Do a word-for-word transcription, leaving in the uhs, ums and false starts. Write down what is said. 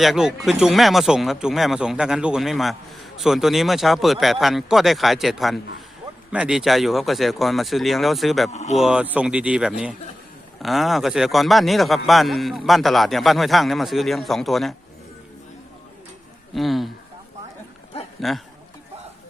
แยกลูกคือจูงแม่มาส่งครับจูงแม่มาส่งถ้างั้นลูกมันไม่มา ส่วนตัวนี้เมื่อเช้าเปิด แปดพัน ก็ได้ขาย เจ็ดพัน แม่ดีใจอยู่ครับเกษตรกรมาซื้อเลี้ยงแล้วซื้อแบบวัวทรงดีๆ แบบนี้ อ่าเกษตรกรบ้านนี้แหละครับ บ้านบ้านตลาดเนี่ยบ้านห้วยทางเนี่ยมาซื้อเลี้ยงสองตัวเนี่ย อืม นะ